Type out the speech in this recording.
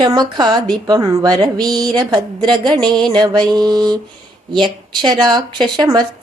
मखाधिपं वरवीरभद्रगणेन वै यक्षराक्षसमर्।